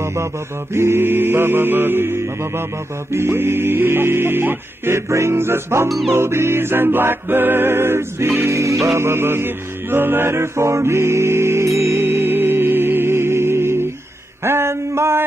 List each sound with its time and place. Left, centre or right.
0.0 s a capella: right
0.7 s music: right
5.9 s music: centre
6.1 s music: right
8.4 s music: right
14.4 s a sound: right